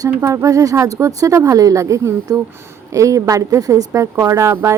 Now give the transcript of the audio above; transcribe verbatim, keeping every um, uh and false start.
পারপাসে সাজগোজ সেটা ভালোই লাগে, কিন্তু এই বাড়িতে ফেস প্যাক করা বা।